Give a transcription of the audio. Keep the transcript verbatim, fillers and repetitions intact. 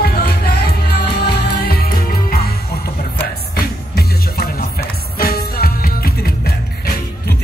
Ah, Oktoberfest, mi piace fare la festa. Tutti nel back, tutti.